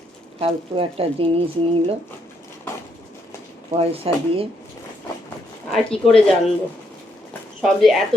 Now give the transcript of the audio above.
ফালতু একটা জিনিস নিল পয়সা দিয়ে। আর কি করে জানবো সব যে এত।